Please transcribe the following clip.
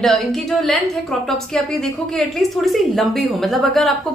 इनकी जो लेंथ है क्रॉप टॉप्स की, आप ये देखो कि एटलीस्ट थोड़ी सी लंबी हो, मतलब अगर आपको